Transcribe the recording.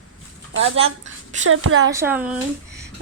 A tak, przepraszam.